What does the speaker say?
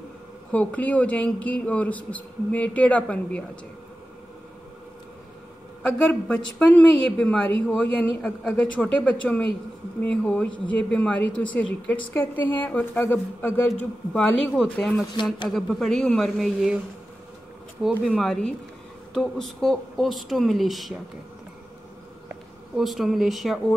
खोखली हो जाएंगी और उसमें टेढ़ापन भी आ जाएगा। अगर बचपन में ये बीमारी हो, यानी अगर छोटे बच्चों में हो ये बीमारी तो इसे रिकेट्स कहते हैं। और अगर जो बालिग होते हैं, मसलन अगर बड़ी उम्र में ये हो बीमारी तो उसको ओस्टोमलेशिया कहते हैं। ओस्टोमलेशिया।